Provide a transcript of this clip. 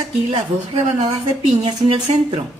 Aquí las dos rebanadas de piña sin el centro.